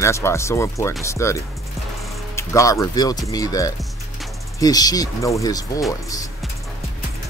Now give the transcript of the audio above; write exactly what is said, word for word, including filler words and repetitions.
That's why it's so important to study. God revealed to me that his sheep know his voice.